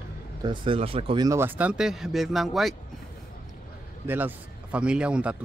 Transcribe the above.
Entonces se las recomiendo bastante. Vietnam White de la familia Undatus.